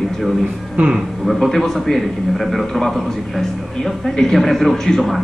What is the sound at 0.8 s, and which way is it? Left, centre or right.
Speech, right.